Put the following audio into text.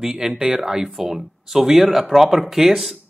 the entire iPhone. So wear a proper case.